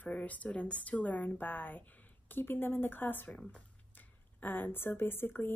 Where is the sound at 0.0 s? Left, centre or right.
Left.